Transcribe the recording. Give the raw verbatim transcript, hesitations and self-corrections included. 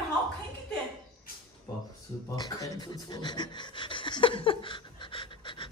हांव खंय कितें? पाप पाप खायन.